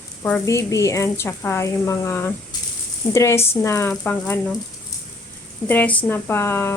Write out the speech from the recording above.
For baby and tsaka yung mga dress na pang ano, dress na pa.